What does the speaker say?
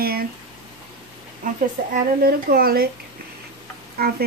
And I'm just to add a little garlic. I'm